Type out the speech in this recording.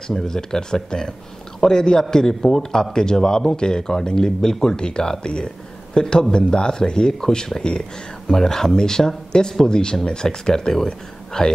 में विजिट कर सकते हैं। और यदि आपकी रिपोर्ट आपके जवाबों के अकॉर्डिंगली बिल्कुल ठीक आती है, फिर तो बिंदास रहिए, खुश रहिए, मगर हमेशा इस पोजीशन में सेक्स करते हुए।